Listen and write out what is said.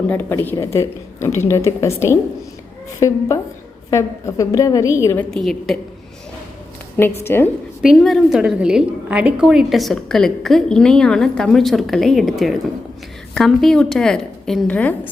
கொண்டாடப்படுகிறது அப்படின்றது கொஸ்டின். பிப்ரவரி 28. நெக்ஸ்ட்டு, பின்வரும் தொடர்களில் அடிக்கோடிட்ட சொற்களுக்கு இணையான தமிழ் சொற்களை எடுத்து எழுதும். கம்ப்யூட்டர் என்ற